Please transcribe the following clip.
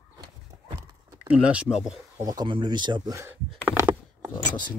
Lâche, mais bon, on va quand même le visser un peu. Ça, c'est